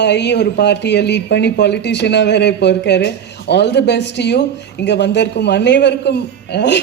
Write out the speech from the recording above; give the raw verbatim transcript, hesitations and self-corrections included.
ஆகி ஒரு பார்ட்டியை லீட் பண்ணி பாலிட்டிஷியனாக வேற இப்போ இருக்காரு. All the best you. இங்கே வந்திருக்கும் அனைவருக்கும்.